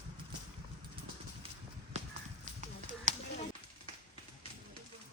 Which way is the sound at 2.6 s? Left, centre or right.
Right.